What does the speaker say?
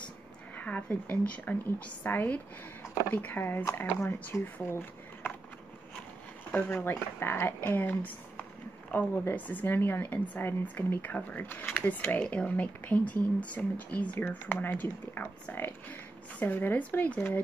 Half an inch on each side because I want it to fold over like that, and all of this is going to be on the inside and it's going to be covered. This way it'll make painting so much easier for when I do the outside. So that is what I did.